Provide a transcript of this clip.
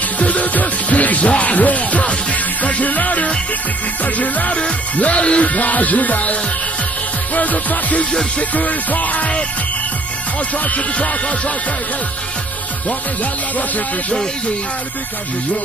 Things are here. Don't you let it, don't you let it, let it pass you by. Where's the fucking gypsy queen fight? I try to talk, I try to take it. What is I love like crazy?